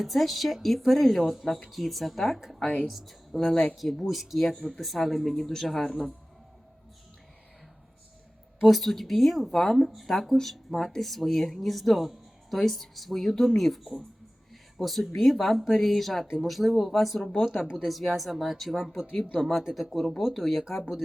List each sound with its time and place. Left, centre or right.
0.0 s speech: centre
3.4 s speech: centre
3.8 s speech: centre
8.6 s speech: centre
16.2 s speech: centre
16.5 s speech: centre